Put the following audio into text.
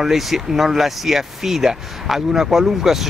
Non la si affida ad una qualunque associazione.